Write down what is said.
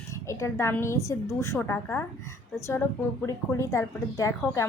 এটার দাম নিয়েছে 200 টাকা। তো চলো পুরোপুরি খুলি, তারপরে দেখো কেমন।